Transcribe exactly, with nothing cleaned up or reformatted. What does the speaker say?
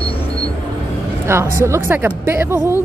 Oh, so it looks like a bit of a hole.